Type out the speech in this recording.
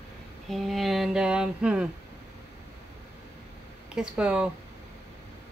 And, guess we'll